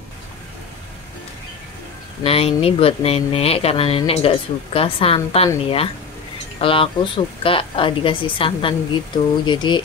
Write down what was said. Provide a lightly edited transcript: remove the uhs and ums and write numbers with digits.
Nah, ini buat nenek karena nenek nggak suka santan ya. Kalau aku suka dikasih santan gitu, jadi.